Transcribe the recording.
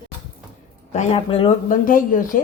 તો અહીંયા આપણે લોટ બંધાઈ ગયો છે.